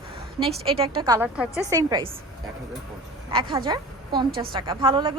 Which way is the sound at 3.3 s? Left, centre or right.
Centre.